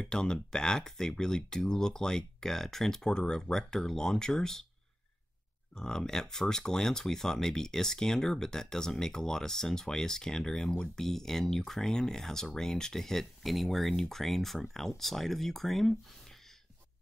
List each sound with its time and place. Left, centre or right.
0.0 s speech: centre
5.8 s speech: centre